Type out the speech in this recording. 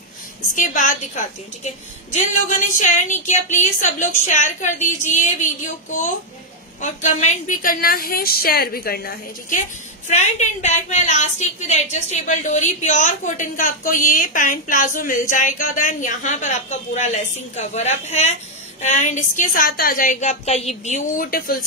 इसके बाद दिखाती हूँ, ठीक है। जिन लोगों ने शेयर नहीं किया प्लीज सब लोग शेयर कर दीजिए वीडियो को, और कमेंट भी करना है, शेयर भी करना है, ठीक है। Front end back में elastic with adjustable डोरी, प्योर कॉटन का आपको ये पैंट प्लाजो मिल जाएगा। Then यहाँ पर आपका पूरा lacing cover up है एंड इसके साथ आ जाएगा आपका ये ब्यूटीफुल।